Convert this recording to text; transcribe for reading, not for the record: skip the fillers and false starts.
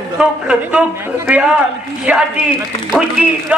सुख दुख, ब्याह शादी, खुशी।